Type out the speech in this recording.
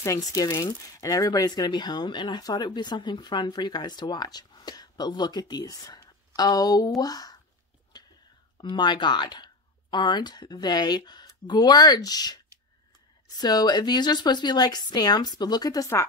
Thanksgiving and everybody's going to be home, and I thought it would be something fun for you guys to watch. But look at these. Oh my God. Aren't they gorge? So these are supposed to be like stamps, but look at the size.